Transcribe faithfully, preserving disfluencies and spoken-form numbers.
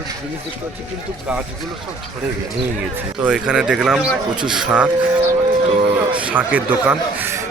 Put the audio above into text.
জিনিস দেখতে পাচ্ছি, কিন্তু গাছগুলো সব ঝরে ভেঙে গেছে। তো এখানে দেখলাম প্রচুর শাঁখ, তো শাঁখের দোকান।